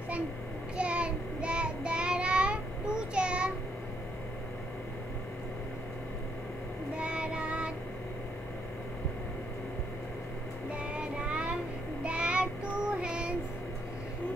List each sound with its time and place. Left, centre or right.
0.7 s child singing: centre
7.0 s child singing: centre
10.7 s child singing: centre